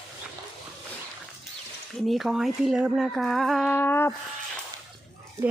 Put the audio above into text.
ปีนี้ขอให้พี่เลิฟนะครับ